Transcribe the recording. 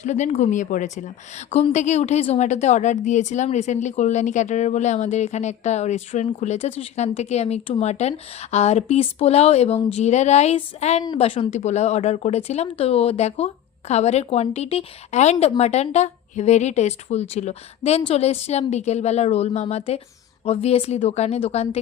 দেন ঘুমিয়ে পড়েছিলাম। ঘুম থেকে উঠেই জোম্যাটোতে অর্ডার দিয়েছিলাম। রিসেন্টলি কল্যাণী ক্যাটারার বলে আমাদের এখানে একটা রেস্টুরেন্ট খুলেছে, তো সেখান থেকে আমি একটু মাটন আর পিস পোলাও এবং জিরা rice and basanti pulao order করেছিলাম। তো দেখো খাবারের কোয়ান্টিটি অ্যান্ড মাটনটা ভেরি টেস্টফুল ছিল। দেন চলে এসেছিলাম বিকেলবেলা রোল মামাতে, অবভিয়াসলি দোকান থেকে।